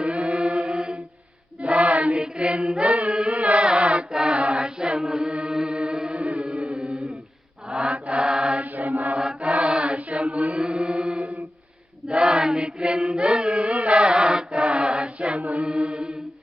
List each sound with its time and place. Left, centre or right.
0.0 s chant: right
1.6 s choir: right
2.2 s chant: centre
7.7 s mantra: right
8.6 s mantra: right
9.1 s chant: centre